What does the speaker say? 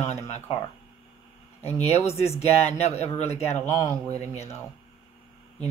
In my car. And yeah, it was this guy, I never ever really got along with him, you know.